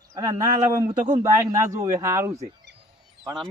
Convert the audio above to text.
અને ના લાવે, હું તો કહું બાઈક ના જોવે, સારું છે. પણ.